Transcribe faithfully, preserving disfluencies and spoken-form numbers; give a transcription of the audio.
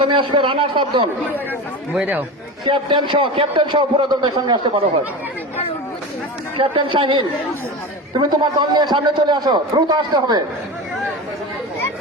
প্রথমে আসবে runners up দল। বই দাও। ক্যাপ্টেন সহ ক্যাপ্টেন সহ পুরো দলটার সঙ্গে আসতে পারো হয়। ক্যাপ্টেন শাহিন, তুমি তোমার দল নিয়ে সামনে চলে আসো, দ্রুত আসতে হবে।